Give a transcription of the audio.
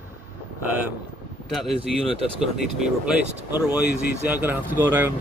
That is the unit that's going to need to be replaced. Otherwise, he's going to have to go down.